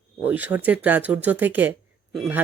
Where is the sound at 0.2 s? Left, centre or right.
Centre.